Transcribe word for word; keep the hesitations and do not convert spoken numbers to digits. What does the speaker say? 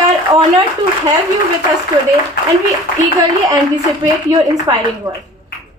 Are honored to have you with us today, and we eagerly anticipate your inspiring words.